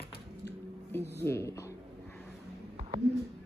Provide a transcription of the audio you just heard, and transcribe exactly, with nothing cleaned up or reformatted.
ये।